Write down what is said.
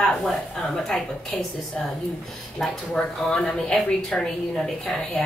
What type of cases you like to work on. I mean, every attorney, you know, they kind of have.